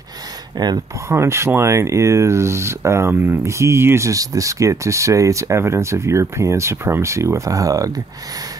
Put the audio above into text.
And the punchline is he uses the skit to say it's evidence of European supremacy with a hug.